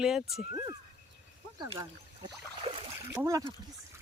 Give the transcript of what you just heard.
যাচ্ছে। কমলাটা।